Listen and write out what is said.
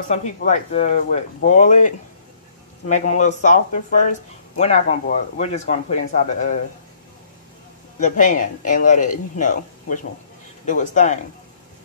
Some people like to boil it to make them a little softer first. We're not gonna boil it. We're just gonna put it inside the pan and let it, you know, which one do its thing.